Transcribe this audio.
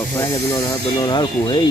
فإحنا بنقولها لكم. هي.